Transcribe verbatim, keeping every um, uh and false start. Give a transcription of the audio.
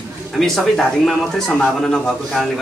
हामी सबै धादिङमा मात्रै सम्भावना नभएको कारणले।